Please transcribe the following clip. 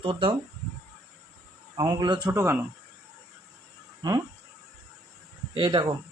উত্তর দাও, আঙুলগুলো ছোটো কেন? হুম, এই দেখো।